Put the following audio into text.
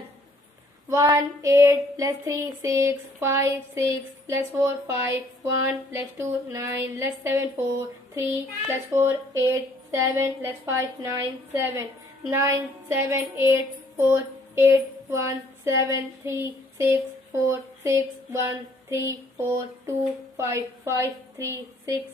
1 8 less 3 6 5 6 less 4 5 1 less 2 9 less 7 4 3 less 4 8 7 less 5 9 7 9 7 8 4 8 1 7 3 6 4 6 1 3 4 2 5 5 3 6.